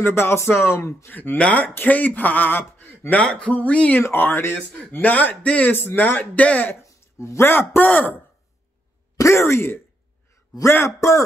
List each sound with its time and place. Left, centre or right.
0.0 s speech: left
1.1 s speech: left
3.2 s speech: centre
5.7 s speech: left
6.7 s a man's voice: left
9.1 s speech: left
11.0 s speech: left